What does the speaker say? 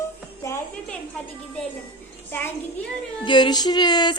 Gel bebeğim, hadi gidelim. Ben gidiyorum. Görüşürüz.